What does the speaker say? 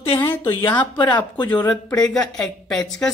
हैं। तो यहाँ पर आपको जरूरत पड़ेगा एक पेचकस।